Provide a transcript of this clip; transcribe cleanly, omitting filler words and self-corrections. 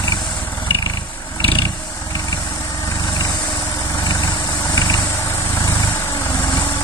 (no speech)